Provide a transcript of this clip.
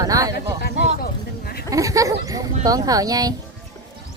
เนาะ กองเข่าใหญ่